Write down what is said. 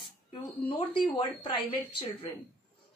You note the word private children.